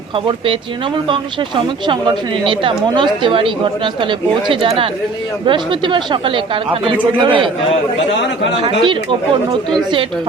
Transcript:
খবর পেয়ে তৃণমূল কংগ্রেসের শ্রমিক সংগঠনের নেতা মনোজ তেওয়ারি ঘটনাস্থলে পৌঁছে জানান, বৃহস্পতিবার সকালে কারখানার ভেতরে ভাটির ওপর নতুন সেট।